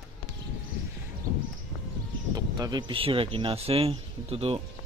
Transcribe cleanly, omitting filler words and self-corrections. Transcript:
Tokta bi bishi rakhina ase. Etu tu.